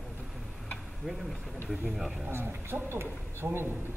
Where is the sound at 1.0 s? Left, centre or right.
Centre.